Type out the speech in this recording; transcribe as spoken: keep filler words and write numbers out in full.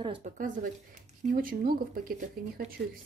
Стараюсь показывать. Их не очень много в пакетах и не хочу их.